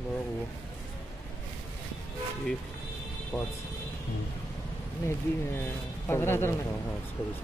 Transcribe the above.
1 5. नाही, 15,000 नाही. हां, सॉरी.